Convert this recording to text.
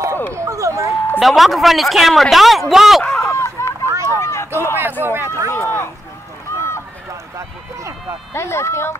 Don't walk in front of this camera. Don't walk. Go around, go around. They left him.